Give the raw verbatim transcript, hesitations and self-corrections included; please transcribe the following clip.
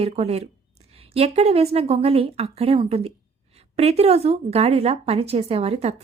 చేరుకోలేరు. ఎక్కడ వేసిన గొంగలి అక్కడే ఉంటుంది. ప్రతిరోజు గాడిలా పనిచేసేవారి తత్వం.